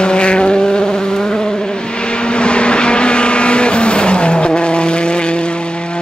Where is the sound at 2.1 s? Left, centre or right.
Left.